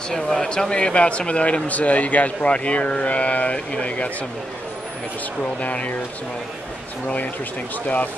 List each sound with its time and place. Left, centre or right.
0.1 s speech: centre
5.4 s speech: left